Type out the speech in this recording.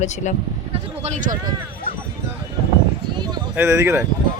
করেছিলাম। এই এদিকে দেখ।